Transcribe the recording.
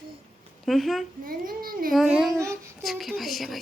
Hı. Ne ne ne ne ne. Çık yavaş yavaş.